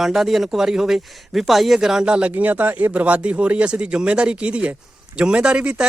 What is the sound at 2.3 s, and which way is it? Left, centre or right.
Speech, right.